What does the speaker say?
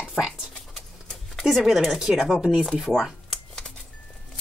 Friend. These are really, really cute. I've opened these before.